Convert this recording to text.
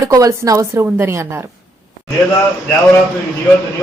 కోవాల్సిన అవసరం ఉందని అన్నారు. లేదా దేవరాత్రి.